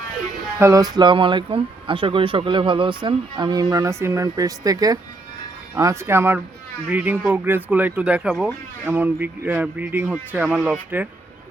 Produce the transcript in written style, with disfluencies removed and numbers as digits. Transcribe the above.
Hello, আসসালামু আলাইকুম। আশা করি সকলে ভালো আছেন। আমি ইমরান আছি ইমরান পেজ থেকে। আজকে আমার ব্রিডিং প্রোগ্রেসগুলো একটু দেখাবো, এমন ব্রিডিং হচ্ছে আমার লফটে।